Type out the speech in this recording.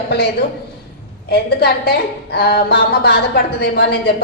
చెప్పలేదు, ఎందుకంటే మా అమ్మ బాధపడుతుందేమో అని నేను.